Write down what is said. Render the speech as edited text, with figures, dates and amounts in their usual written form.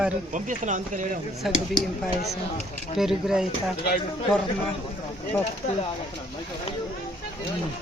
సగ్గుబియ్యం పాయసం, పెరుగు రైతా, కుర్మ, పప్పు.